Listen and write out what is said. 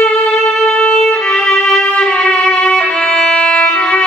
(no speech)